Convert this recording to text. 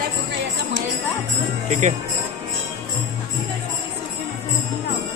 ठीक है।